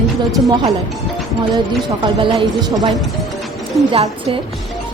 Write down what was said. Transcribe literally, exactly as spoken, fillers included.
সেটা হচ্ছে মহালয়। মহালয়ার দিন সকালবেলা এই যে সবাই যাচ্ছে।